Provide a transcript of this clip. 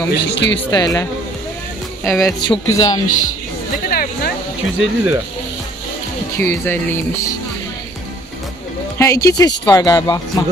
200 TL. Evet, çok güzelmiş. Ne kadar bunlar? 250 lira. 250'ymiş. Ha, iki çeşit var galiba.